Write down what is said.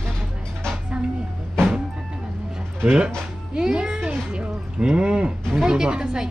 たくさん見えて、その方がなんかメッセージを書いてください。